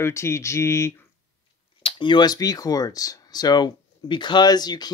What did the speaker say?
OTG USB cords. So because you